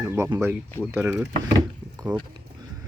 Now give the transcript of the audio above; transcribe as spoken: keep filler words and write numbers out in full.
বোম্বাই কবুতরের খোপ।